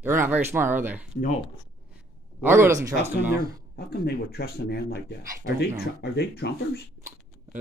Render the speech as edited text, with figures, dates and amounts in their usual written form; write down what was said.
They're not very smart, are they? No. Argo doesn't trust them, though. How come they would trust a man like that? Are they Trumpers?